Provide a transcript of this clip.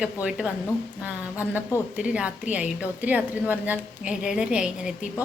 പോയിട്ട് വന്നു. വന്നപ്പോൾ ഒത്തിരി രാത്രിയായി കേട്ടോ. ഒത്തിരി രാത്രി എന്ന് പറഞ്ഞാൽ 7:30 ഞാൻ എത്തിയപ്പോൾ.